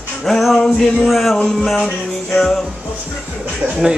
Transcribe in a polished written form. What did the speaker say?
Round and round the mountain we go. No,